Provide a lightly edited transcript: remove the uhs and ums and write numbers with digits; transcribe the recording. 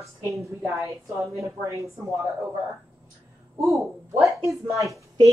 Skeins we dyed, so I'm going to bring some water over. Ooh, what is my